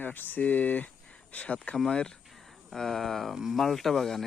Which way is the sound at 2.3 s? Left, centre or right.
Centre.